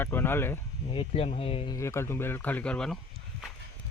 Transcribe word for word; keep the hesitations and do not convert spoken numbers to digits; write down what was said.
કાઢવાનું હાલે ને એટલામાં હે એકાદું બેરલ ખાલી કરવાનું.